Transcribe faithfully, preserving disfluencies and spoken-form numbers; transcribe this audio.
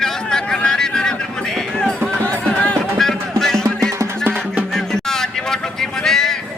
व्यवस्था करणारे नरेंद्र मोदी. उत्तर मुंबईमध्ये सुद्धा निवडणुकीमध्ये.